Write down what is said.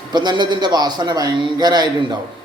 ഇപ്പം തന്നെ ഇതിന്റെ വാസന ഭയങ്കരമായിട്ടുണ്ടാവും.